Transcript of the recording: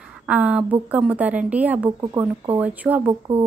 Book అమ్ముతారండి. ఆ book కొనుక్కోవచ్చు. ఆ బుక్.